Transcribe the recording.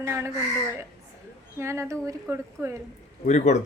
ആണ് കൊണ്ടുപോയത്. ഞാനത് ഊരി കൊടുക്കുമായിരുന്നു. ഊരിക്കൊടുത്തു.